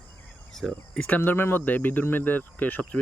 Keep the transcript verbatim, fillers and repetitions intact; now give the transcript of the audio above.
So ইসলাম ধর্মের মধ্যে বিধর্মীদেরকে সবচেয়ে।